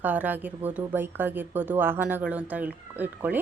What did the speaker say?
Car ಆಗಿರ್ಬೋದು, bike ಆಗಿರ್ಬೋದು, ವಾಹನಗಳು ಅಂತ ಇಟ್ಕೊಳ್ಳಿ.